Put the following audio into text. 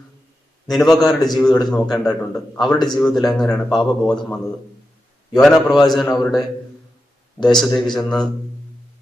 നിനവക്കാരുടെ ജീവിതം എടുത്ത് നോക്കേണ്ടതായിട്ടുണ്ട്. അവരുടെ ജീവിതത്തിൽ എങ്ങനെയാണ് പാപബോധം വന്നത്? യോന പ്രവാചകൻ അവരുടെ ദേശത്തേക്ക് ചെന്ന്